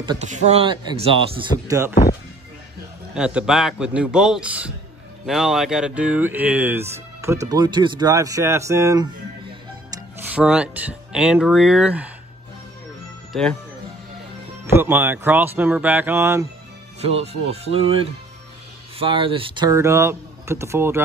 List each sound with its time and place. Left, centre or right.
0.0 s speech: centre
3.2 s a man's voice: centre
13.3 s speech: centre
14.7 s speech: centre
17.0 s speech: right